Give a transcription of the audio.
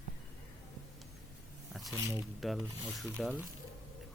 আছে মুগ ডাল, মসুর ডাল।